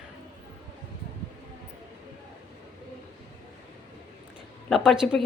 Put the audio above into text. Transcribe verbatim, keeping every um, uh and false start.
लपाछपी.